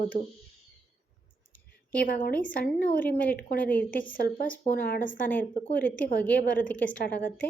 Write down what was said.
ಇವಾಗ ನೋಡಿ, ಸಣ್ಣ ಉರಿ ಮೇಲೆ ಇಟ್ಕೊಂಡಿರೋ ಈ ರೀತಿ ಸ್ವಲ್ಪ ಸ್ಪೂನ್ ಆಡಿಸ್ತಾನೆ ಇರಬೇಕು. ಈ ರೀತಿ ಹೊಗೆ ಬರೋದಕ್ಕೆ ಸ್ಟಾರ್ಟ್ ಆಗುತ್ತೆ.